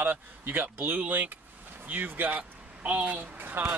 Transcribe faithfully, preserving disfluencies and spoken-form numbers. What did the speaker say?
You got Blue Link. You've got all kinds.